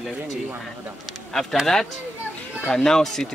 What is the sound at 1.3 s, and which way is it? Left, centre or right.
Speech, centre.